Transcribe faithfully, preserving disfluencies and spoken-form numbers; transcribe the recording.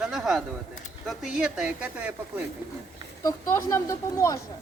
Та нагадувати, хто ти є та яке твоє покликання. То хто ж нам допоможе?